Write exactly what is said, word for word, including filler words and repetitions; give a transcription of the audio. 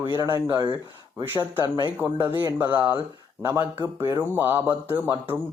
உயிரினங்கள் விஷத்தன்மை கொண்டது என்பதால் நமக்கு பெரும் ஆபத்து மற்றும்.